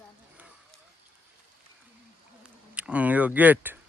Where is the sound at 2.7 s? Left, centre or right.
Centre.